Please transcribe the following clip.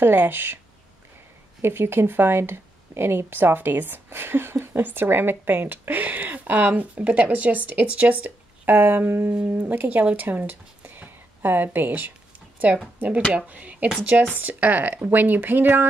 Flesh, if you can find any softies, ceramic paint. But that was just, it's just like a yellow toned beige. So no big deal. It's just when you paint it on,